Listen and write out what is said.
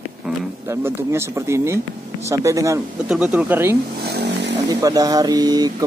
Dan bentuknya seperti ini sampai dengan betul-betul kering. Nanti pada hari